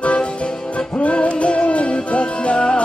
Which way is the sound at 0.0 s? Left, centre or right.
Left.